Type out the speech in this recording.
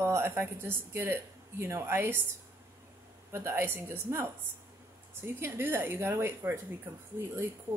If I could just get it, you know, iced, but the icing just melts. So you can't do that. You got to wait for it to be completely cool.